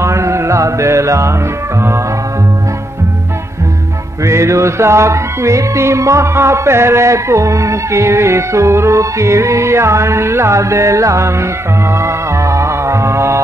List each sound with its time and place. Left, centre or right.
0.0 s music: right
4.3 s music: right